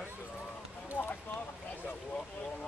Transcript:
Is that